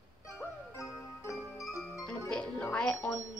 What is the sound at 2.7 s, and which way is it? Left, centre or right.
Speech, centre.